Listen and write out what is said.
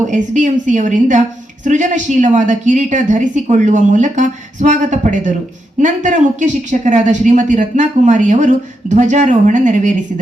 ಎಸ್ಡಿಎಂಸಿಯವರಿಂದ ಸೃಜನಶೀಲವಾದ ಕಿರೀಟ ಧರಿಸಿಕೊಳ್ಳುವ ಮೂಲಕ ಸ್ವಾಗತ ಪಡೆದರು. ನಂತರ ಮುಖ್ಯ ಶಿಕ್ಷಕರಾದ ಶ್ರೀಮತಿ ರತ್ನಾಕುಮಾರಿಯವರು ಧ್ವಜಾರೋಹಣ ನೆರವೇರಿಸಿದರು.